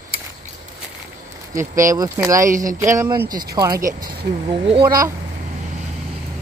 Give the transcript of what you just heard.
Just bear with me, ladies and gentlemen, just trying to get to the water.